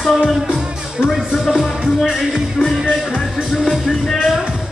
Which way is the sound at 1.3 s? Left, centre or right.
Centre.